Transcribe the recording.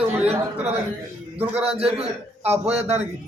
ఏం దునుకుతారు దునకరా అని చెప్పి ఆ పోయేదానికి.